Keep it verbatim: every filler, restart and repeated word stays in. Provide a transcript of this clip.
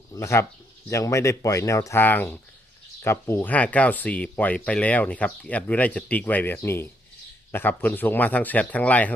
นะครับ ยังไม่ได้ปล่อยแนวทาง กับปู่ ห้าเก้าสี่ ปล่อยไปแล้วนี่ครับแอดวิไลจะติ๊กไว้แบบนี้ นะครับเพิ่นส่งมาทั้งแชททั้งไลน์.